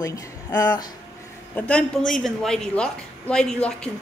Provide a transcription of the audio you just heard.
I don't believe in Lady Luck. Lady Luck can